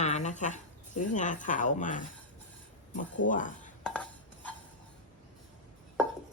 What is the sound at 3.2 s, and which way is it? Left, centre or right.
Speech, left.